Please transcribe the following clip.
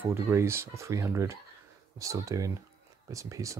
degrees or 300. I'm still doing bits and pieces.